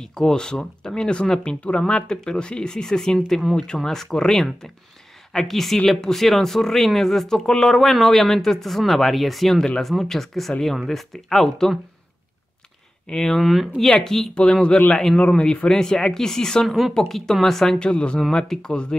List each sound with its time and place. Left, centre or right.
0.2 s speech: centre
3.5 s speech: centre
13.1 s speech: centre
14.3 s speech: centre
16.6 s speech: centre
16.9 s speech: centre
17.7 s speech: centre